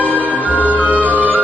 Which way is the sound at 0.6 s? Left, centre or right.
Right.